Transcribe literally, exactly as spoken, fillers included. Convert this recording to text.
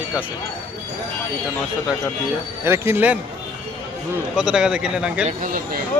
ঠিক আছে, এটা নয়শো টাকা দিয়ে এটা কিনলেন? কত টাকা দিয়ে কিনলেন আঙ্কেল?